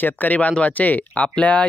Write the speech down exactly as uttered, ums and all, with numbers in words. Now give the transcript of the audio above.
शेतकरी बांधवाचे आपल्या.